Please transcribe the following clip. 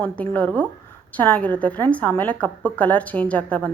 ಒಂದು ತಿಂಗಳವರೆಗೂ ಚೆನ್ನಾಗಿರುತ್ತೆ ಫ್ರೆಂಡ್ಸ್. ಆಮೇಲೆ ಕಪ್ಪು ಕಲರ್ ಚೇಂಜ್ ಆಗ್ತಾ ಬಂದ.